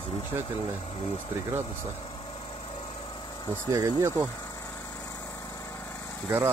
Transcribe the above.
Замечательная, минус 3 градуса. Но снега нету. Гора.